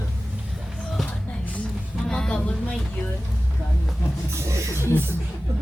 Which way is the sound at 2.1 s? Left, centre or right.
Centre.